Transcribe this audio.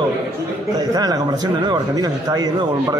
Están en la conversación de nuevo, Argentina está ahí de nuevo con un par de